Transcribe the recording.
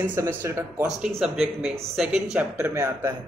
Semester का costing subject में second chapter में आता है।